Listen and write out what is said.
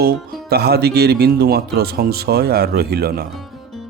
তাহাদিগের বিন্দুমাত্র সংশয় আর রহিল না।